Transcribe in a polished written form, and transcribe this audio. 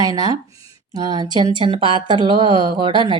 ఆయన చిన్న చిన్న పాత్రలో కూడా.